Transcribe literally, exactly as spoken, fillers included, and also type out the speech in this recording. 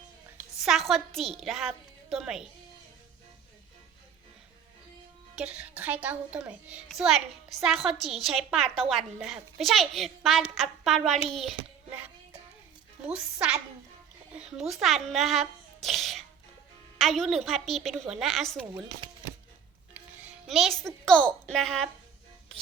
ซาโคจินะครับ ตัวใหม่ ใครกาฮูตัวใหม่ ส่วนซาโคจิใช้ปานตะวันนะครับ ไม่ใช่ปานอ่ะปานวารีนะครับ มุซัน มุซันนะครับ อายุหนึ่งพันปีเป็นหัวหน้าอสูร เนสโกะนะครับ